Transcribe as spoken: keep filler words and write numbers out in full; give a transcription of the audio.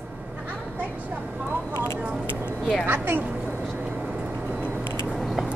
I don't think she a paw paw though. Yeah. I think.